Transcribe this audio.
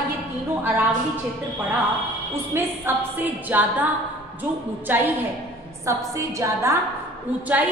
ये तीनों अरावली क्षेत्र पढ़ा, उसमें सबसे ज्यादा जो ऊंचाई है, सबसे ज्यादा ऊंचाई।